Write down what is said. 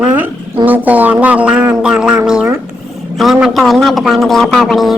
இன்னைக்கு வந்து எல்லாம் வந்து நல்லா அமையும். அதே மட்டும் வெளிநாட்டு பயணத்தை ஏற்பாடு பண்ணி.